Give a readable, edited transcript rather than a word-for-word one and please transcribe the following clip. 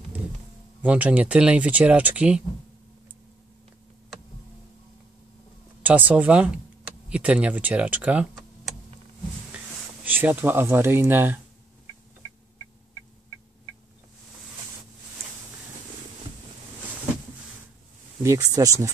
Włączenie tylnej wycieraczki, czasowa i tylnia wycieraczka. Światła awaryjne. Bieg wsteczny w